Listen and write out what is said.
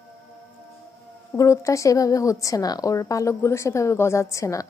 গ্রোথটা সেভাবে হচ্ছে না, ওর পালকগুলো সেভাবে গজাচ্ছে না।